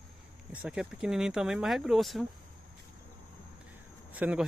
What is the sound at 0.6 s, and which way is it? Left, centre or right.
Speech, centre.